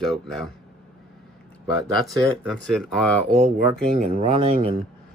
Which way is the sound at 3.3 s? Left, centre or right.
Centre.